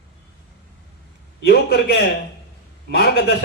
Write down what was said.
ಯುವಕರಿಗೆ ಮಾರ್ಗದರ್ಶನ.